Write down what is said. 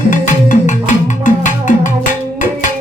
அம்மா.